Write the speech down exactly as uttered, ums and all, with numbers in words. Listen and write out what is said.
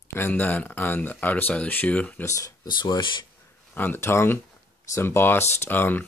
And then on the outer side of the shoe, just the swoosh. On the tongue, it's embossed. Um,